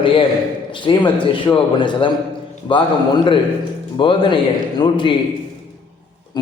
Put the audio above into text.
ஸ்ரீமத் விஸ்வோபனிஷதம் பாகம் 1 போதனை எண் 100.